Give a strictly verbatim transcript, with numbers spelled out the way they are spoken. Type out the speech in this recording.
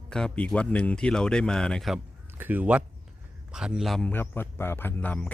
ครับอีกวัดหนึ่งที่เราได้มานะครับ คือวัด พันลำครับวัดป่าพันลำ